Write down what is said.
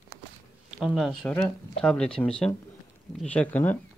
Ondan sonra tabletimizin jackını.